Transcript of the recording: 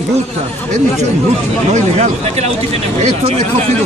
Injusta, he dicho injusta, no ilegal. Esto no es constitucional.